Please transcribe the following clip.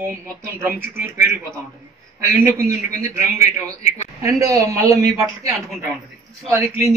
మొత్తం డ్రమ్ చుట్టూ పేరుకుపోతూ ఉంటుంది. అది ఉండే కొంది డ్రమ్ వెయిట్ ఎక్కువ అండ్ మళ్ళీ మీ బట్టలకి అంటుకుంటూ ఉంటుంది. సో అది క్లీన్.